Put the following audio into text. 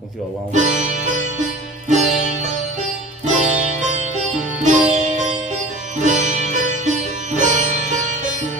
Com violão.